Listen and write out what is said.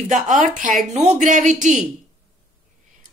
If the earth had no gravity.